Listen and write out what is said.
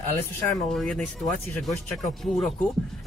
Ale słyszałem o jednej sytuacji, że gość czekał pół roku.